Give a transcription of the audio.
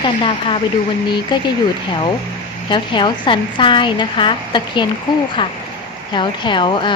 กันดาพาไปดูวันนี้ก็จะอยู่แถวแถวแถวสันทรายนะคะ ตะเคียนคู่ค่ะ แถวแถว